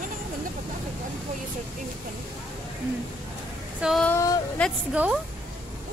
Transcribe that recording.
So, let's go.